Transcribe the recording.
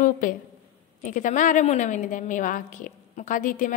රූපය. මේක තමයි අරමුණ වෙන්නේ දැන් මේ වාක්‍යයේ. මොකද හිතේ?